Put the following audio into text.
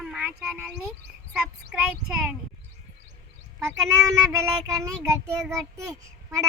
మా ఛానల్ని సబ్స్క్రైబ్ చేయండి. పక్కనే ఉన్న బెల్ ఐకాన్ని గట్టిగా కొట్టి మా.